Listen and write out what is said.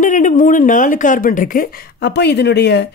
1 2 3 4 carbon இருக்குது. அப்போ இதனுடைய